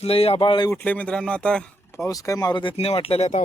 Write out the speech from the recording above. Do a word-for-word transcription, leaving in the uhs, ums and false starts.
लई आबाळ लई उठले मित्रांनो. आता पाऊस काय मारू देत नाही वाटलेले आता.